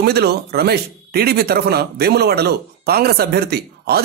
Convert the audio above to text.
9లో Ramesh TDP తరఫున వేములవాడలో కాంగ్రెస్ అభ్యర్థి ఆది.